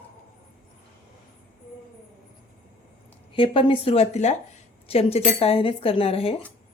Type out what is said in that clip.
हे पण मी सुरुवातीला चमच्याच्या सहाय्यानेच करणार आहे.